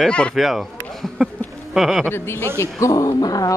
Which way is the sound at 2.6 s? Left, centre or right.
Left.